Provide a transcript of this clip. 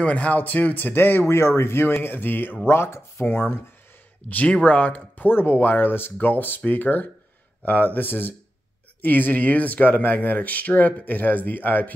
And how to. Today we are reviewing the Rokform G-Rok portable wireless golf speaker. This is easy to use. It's got a magnetic strip. It has the IP